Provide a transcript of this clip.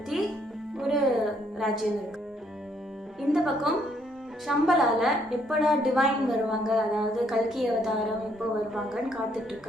ஒரு ராஜ்யம் இருக்கு. இந்த பக்கம் சம்பலால எப்படா டிவைன் வருவாங்க, அதாவது கல்கி அவதாரம் எப்போ வருவாங்கன்னு காத்துட்டு இருக்க.